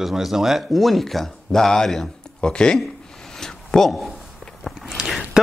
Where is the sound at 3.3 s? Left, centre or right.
Centre.